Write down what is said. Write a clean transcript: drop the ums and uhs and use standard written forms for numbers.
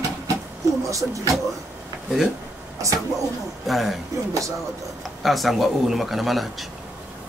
Ono asandjila wa. Eh? Asangwa ono. Yongo sawa tata. Asangwa ono makana manatshi.